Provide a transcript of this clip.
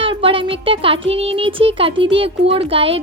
নেওয়ার পর আমি একটা কাঠি নিয়ে নিয়েছি, কাঠি দিয়ে কুয়োর গায়ে।